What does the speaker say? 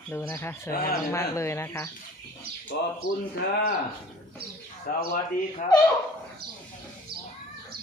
ดูนะคะ สวยงามมากๆเลยนะคะ ขอบคุณค่ะ สวัสดีครับ